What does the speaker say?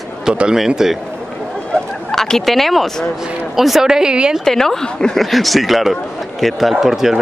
Totalmente. Aquí tenemos un sobreviviente, ¿no? Sí, claro. ¿Qué tal, por Dios?